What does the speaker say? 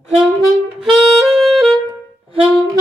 (no speech)